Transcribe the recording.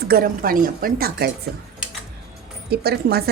गरम पाणी आपण टाकायचं. ते परत मसाला.